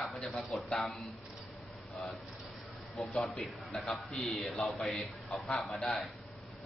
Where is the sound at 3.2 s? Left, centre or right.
Centre.